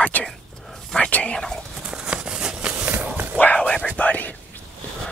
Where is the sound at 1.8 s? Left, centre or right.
Centre.